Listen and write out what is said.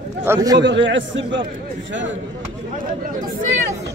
هو باغي يعسب.